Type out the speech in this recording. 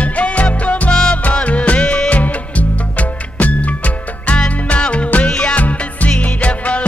Hey, up from and my way up the sea.